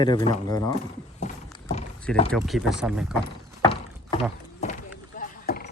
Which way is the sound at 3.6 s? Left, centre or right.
Centre.